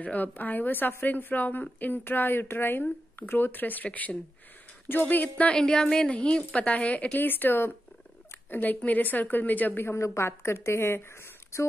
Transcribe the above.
I was suffering from intrauterine growth restriction, जो भी इतना इंडिया में नहीं पता है, at least like मेरे सर्कल में जब भी हम लोग बात करते हैं। सो।